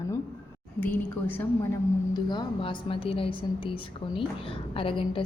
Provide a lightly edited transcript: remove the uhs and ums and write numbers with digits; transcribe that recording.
దీనికోసం మనం ముందుగా బాస్మతి రైస్ని తీసుకొని అరగంట.